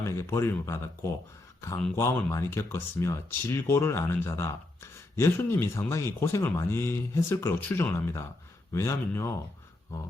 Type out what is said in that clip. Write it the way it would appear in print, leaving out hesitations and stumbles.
버림을 받았고 간고함을 많이 겪었으며 질고를 아는 자다. 예수님이 상당히 고생을 많이 했을 거라고 추정을 합니다. 왜냐하면요.